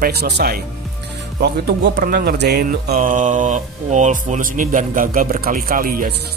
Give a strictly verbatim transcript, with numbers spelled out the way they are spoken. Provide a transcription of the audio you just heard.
Selesai. Waktu itu gue pernah ngerjain uh, Wolf bonus ini dan gagal berkali-kali ya.